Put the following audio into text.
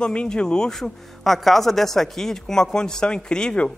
Condomínio de luxo, uma casa dessa aqui, com uma condição incrível.